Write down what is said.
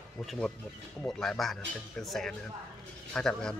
หมดก็หมดหลายบาทนะเป็นแสนนะครับ ค่าจัดงาน